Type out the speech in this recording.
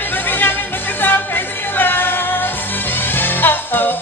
Looking at me, looking so crazy in love. Uh-oh.